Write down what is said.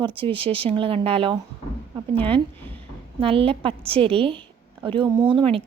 കുറച്ച് വിശേഷങ്ങൾ കണ്ടാലോ? അപ്പം ഞാൻ നല്ല പച്ചരി ഒരു 3 മണിക്കൂർ.